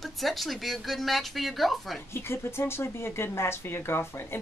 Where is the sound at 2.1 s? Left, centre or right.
Left.